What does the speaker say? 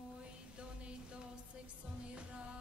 Donei do sexonei.